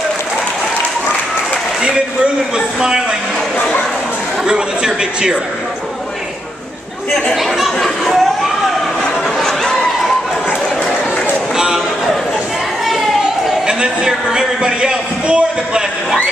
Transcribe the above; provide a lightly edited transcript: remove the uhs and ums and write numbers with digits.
Even Reuben was smiling. Reuben, let's hear a big cheer. And let's hear from everybody else for the class of